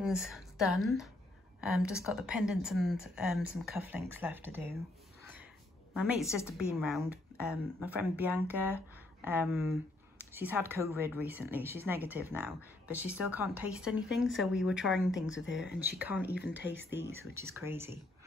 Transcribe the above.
Things done. Just got the pendants and some cufflinks left to do. My mate's just been round. My friend Bianca, she's had COVID recently. She's negative now, but she still can't taste anything. So we were trying things with her and she can't even taste these, which is crazy.